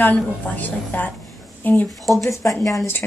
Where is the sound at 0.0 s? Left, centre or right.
Left.